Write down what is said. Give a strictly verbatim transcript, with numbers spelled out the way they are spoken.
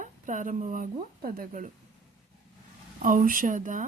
ಪ್ರಾರಂಭವಾಗುವ ಪದಗಳು: ಔಷಧ.